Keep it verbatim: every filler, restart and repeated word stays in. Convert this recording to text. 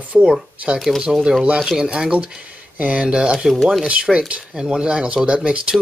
Four S A T A cables, all they are latching and angled, and uh, actually one is straight and one is angled, so that makes two.